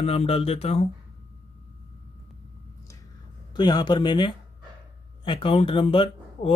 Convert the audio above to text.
नाम डाल देता हूँ। तो यहाँ पर मैंने अकाउंट नंबर और